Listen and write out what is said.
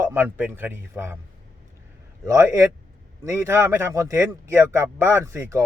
มันเป็นคดีฟาร์ม101นี่ถ้าไม่ทำคอนเทนต์เกี่ยวกับบ้านสี่กอ